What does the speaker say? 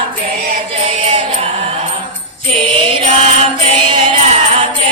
Jaya Jaya Ram Sriram Jaya Ram.